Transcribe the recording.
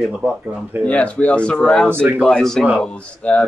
In the background here. Yes, we are surrounded by singles.